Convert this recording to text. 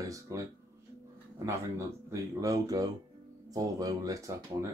Basically, and having the logo Volvo lit up on it.